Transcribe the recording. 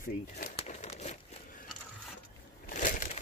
Feet.